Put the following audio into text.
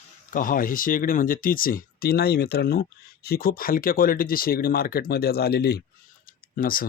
का हा ही शेगडी म्हणजे तीच आहे, ती नाही मित्रांनो. ही खूप हलक्या क्वालिटीची शेगडी मार्केटमध्ये आज आलेली आहे असं.